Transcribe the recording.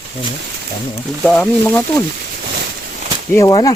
Yan oh. Dami oh. Ang dami mga tol. Okay, hawa na.